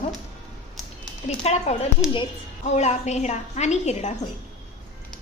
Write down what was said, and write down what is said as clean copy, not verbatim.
त्रिफळा powder म्हणजेच आवळा, बेहडा आणि हिरडा होय.